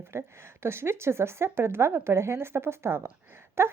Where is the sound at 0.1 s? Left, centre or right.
Right.